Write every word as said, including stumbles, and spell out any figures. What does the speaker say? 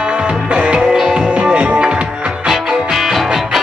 Man.